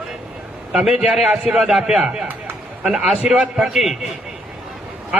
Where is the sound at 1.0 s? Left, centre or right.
Centre.